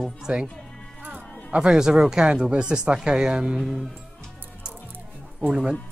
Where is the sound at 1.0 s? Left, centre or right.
Right.